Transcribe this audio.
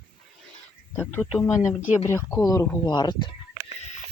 Так, тут у мене в дебрях Color Guard.